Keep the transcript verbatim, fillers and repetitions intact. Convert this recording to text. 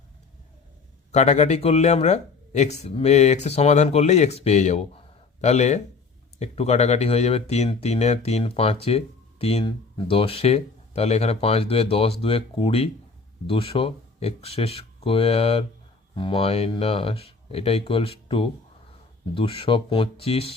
কাটাকাটি করলে আমরা এক্স এক্সের সমাধান করলেই এক্স পেয়ে যাব। তাহলে একটু কাটাকাটি হয়ে যাবে, তিন তিনে, তিন পাঁচে, তিন দশে। তাহলে এখানে পাঁচ দুয়ে দশ, দুয়ে কুড়ি, দুশো x square minus এটা ইকুয়ালস টু দুশো পঁচিশ।